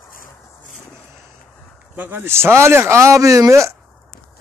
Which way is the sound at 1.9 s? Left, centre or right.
Right.